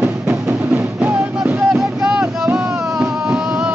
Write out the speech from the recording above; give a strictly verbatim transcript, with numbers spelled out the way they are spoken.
El martes de carnaval.